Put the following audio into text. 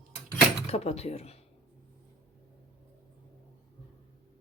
Kapatıyorum.